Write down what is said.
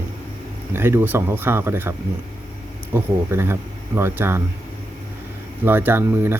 ให้ดูส่องคร่าวๆก็ได้ครับนี่ โอ้โหเป็นไงครับรอยจานมือนะ